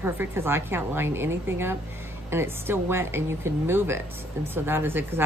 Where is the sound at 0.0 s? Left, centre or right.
Centre.